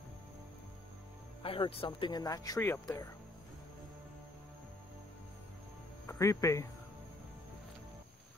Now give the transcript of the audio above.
I heard something in that tree up there. Creepy.